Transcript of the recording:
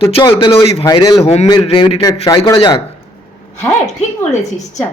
তো চল তাহলে ওই ভাইরাল হোমমেড রেমেডিটা ট্রাই করা যাক। হ্যাঁ, ঠিক বলেছিস, চল।